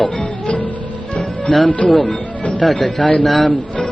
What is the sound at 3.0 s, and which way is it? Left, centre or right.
Speech, left.